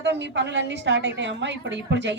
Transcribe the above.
మీ పనులన్నీ స్టార్ట్ అవుతాయి అమ్మా. ఇప్పుడు.